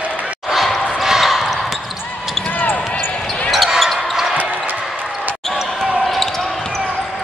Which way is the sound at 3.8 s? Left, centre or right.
Centre.